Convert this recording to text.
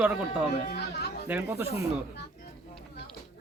Order করতে হবে। দেখেন কত সুন্দর।